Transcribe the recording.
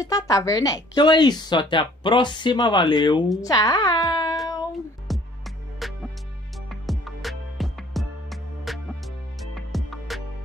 Tatá Werneck. Então é isso, até a próxima, valeu! Tchau!